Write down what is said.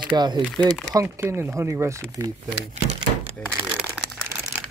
Got his big pumpkin and honey recipe thing in here.